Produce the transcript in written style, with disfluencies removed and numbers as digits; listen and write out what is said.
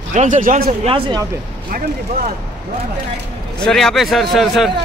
John sir, John sir, यहाँ से यहाँ पे। सर यहाँ पे, sir sir sir.